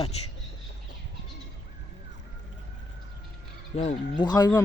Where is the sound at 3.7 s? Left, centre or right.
Left.